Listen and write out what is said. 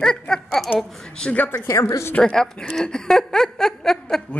Uh-oh, she's got the camera strap.